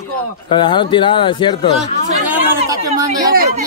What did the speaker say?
La dejaron tirada, es cierto. Se está quemando ya.